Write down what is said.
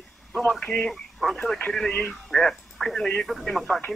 Dumarkii cuntada karinayey dadkii masaakiin.